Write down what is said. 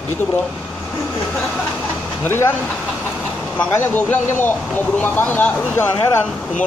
Gitu bro. Ngeri kan? Makanya gue bilang dia mau berumah tangga, lu jangan heran. Umur